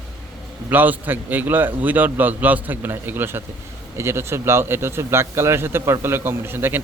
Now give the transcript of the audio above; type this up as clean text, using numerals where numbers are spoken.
Blouse থাকবে, এগুলো without blouse, blouse থাকবে না এগুলোর সাথে। এই যেটা হচ্ছে ব্লাউজ, এটা হচ্ছে ব্ল্যাক কালারের সাথে পার্পলের কম্বিনেশন। দেখেন।